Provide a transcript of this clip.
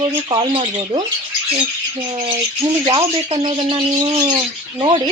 ಕಾಲ್ ಮಾಡ್ಬೋದು. ನಿಮಗೆ ಯಾವ ಬೇಕನ್ನೋದನ್ನು ನೀವು ನೋಡಿ.